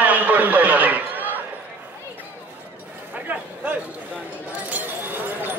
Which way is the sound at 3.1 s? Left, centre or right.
Right.